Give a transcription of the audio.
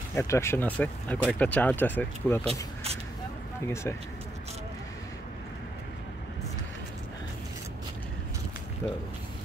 Attraction আছে, আর কয়েকটা church আছে পুরাতন, ঠিক আছে। তো।